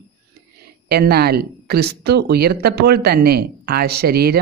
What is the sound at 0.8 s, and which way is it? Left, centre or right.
Speech, right.